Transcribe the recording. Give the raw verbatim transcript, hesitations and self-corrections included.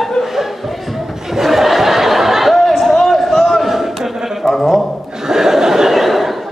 Ej, stoj, stoj! Áno?